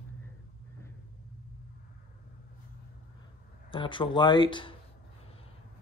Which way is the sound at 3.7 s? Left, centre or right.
Centre.